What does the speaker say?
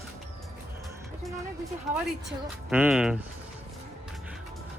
পেছনে অনেক বেশি হাওয়া দিচ্ছে গো। হুম।